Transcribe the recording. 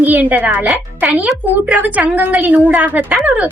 என்றதால தனிய கூட்டுறவு சங்கங்களின் ஊடாகத்தான் ஒரு